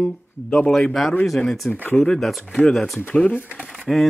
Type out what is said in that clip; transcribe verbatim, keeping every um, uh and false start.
double A batteries, and it's included. That's good, that's included. And